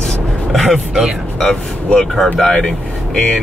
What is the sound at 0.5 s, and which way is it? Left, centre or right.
Speech, centre.